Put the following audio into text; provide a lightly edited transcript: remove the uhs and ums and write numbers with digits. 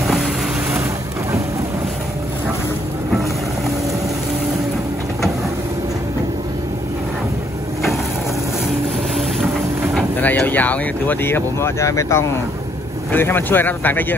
จะได้ยาวๆนี่ถือว่าดีครับผมเพราะจะไม่ต้อง คือให้มันช่วยรับน้ำหนักได้เยอะ